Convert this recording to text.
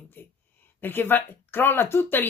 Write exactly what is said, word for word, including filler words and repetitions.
Perché va, crolla tutta l'Italia.